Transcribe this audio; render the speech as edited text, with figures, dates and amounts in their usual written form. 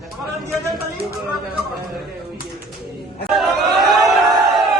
দিয়ে দেন তাহলে।